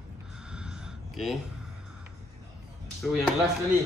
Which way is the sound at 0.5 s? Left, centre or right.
Centre.